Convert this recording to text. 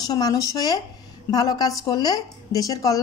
মানুষ হয়ে ভালো কাজ করলে দেশের কল্যাণ।